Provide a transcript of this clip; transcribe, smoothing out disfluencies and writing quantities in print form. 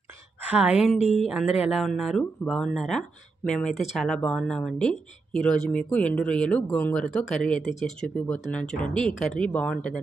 Hi అండి, అందరూ ఎలా ఉన్నారు? బాగున్నారా? మేమైతే చాలా బాగున్నామండి. ఈరోజు మీకు ఎండు రొయ్యలు గోంగూరతో కర్రీ అయితే చేసి చూపిపోతున్నాను చూడండి. ఈ కర్రీ బాగుంటుందండి.